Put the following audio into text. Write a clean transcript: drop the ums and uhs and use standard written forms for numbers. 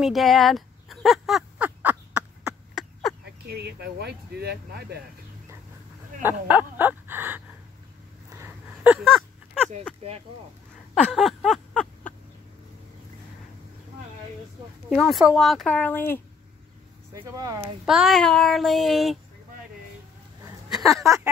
Me, Dad. I can't get my wife to do that in my back. I don't know why. It just says back off. Come on, Harley, let's go for You going for a walk, Harley? Say goodbye. Bye, Harley. Say goodbye, Dave.